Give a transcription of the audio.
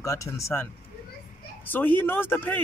Forgotten son. So he knows the pain.